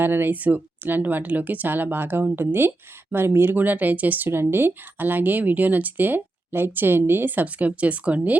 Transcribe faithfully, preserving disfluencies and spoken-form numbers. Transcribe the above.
Rice ఇలాంటి వాటిలోకి చాలా బాగా ఉంటుంది. మరి మీరు కూడా ట్రై చేసి చూడండి. అలాగే వీడియో నచ్చితే లైక్ చేయండి, సబ్స్క్రైబ్ చేసుకోండి.